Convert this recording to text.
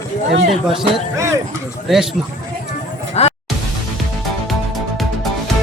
MD Basheer, Reshma.